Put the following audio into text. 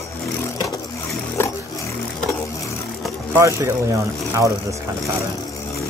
I probably should get Leon out of this kind of pattern.